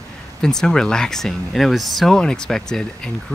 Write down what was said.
Been so relaxing, and it was so unexpected and